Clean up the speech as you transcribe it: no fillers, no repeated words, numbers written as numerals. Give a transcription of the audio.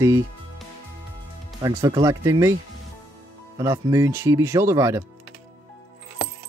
Thanks for collecting me. FNAF Moon Chibi Shoulder Rider.